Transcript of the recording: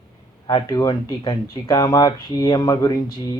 అటువంటి కంచి కామాక్షి అమ్మ గురించి.